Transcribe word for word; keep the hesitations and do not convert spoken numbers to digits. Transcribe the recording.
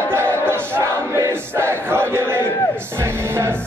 Této kam byste chodili, seďte.